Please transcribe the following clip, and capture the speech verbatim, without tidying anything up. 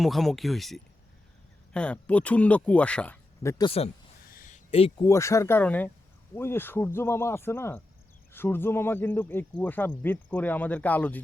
মুখোমুখি হয়েছি। হ্যাঁ, প্রচণ্ড কুয়াশা দেখতেছেন। এই কুয়াশার কারণে ওই যে সূর্য মামা আছে না, সূর্য মামা কিন্তু এই কুয়াশা ভেদ করে আমাদেরকে আলো দিচ্ছে।